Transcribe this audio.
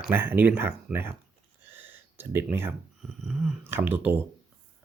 นะ อันนี้เป็นผักนะครับ จะเด็ดไหมครับ คำโตๆ